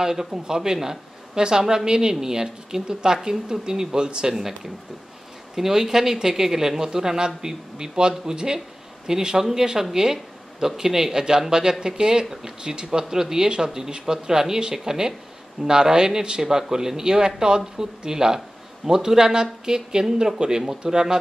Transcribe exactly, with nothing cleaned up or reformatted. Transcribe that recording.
এরকম হবে না, ব্যাস আমরা মেনে নিই আর কি। কিন্তু তা কিন্তু তিনি বলছেন না, কিন্তু তিনি ওইখানেই থেকে গেলেন। মথুরানাথ বিপদ বুঝে তিনি সঙ্গে সঙ্গে দক্ষিণে জানবাজার থেকে চিঠিপত্র দিয়ে সব জিনিসপত্র আনিয়ে সেখানে নারায়ণের সেবা করলেন। এও একটা অদ্ভুত লীলা, মথুরানাথকে কেন্দ্র করে মথুরানাথ।